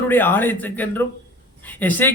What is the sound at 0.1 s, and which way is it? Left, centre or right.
Speech, centre.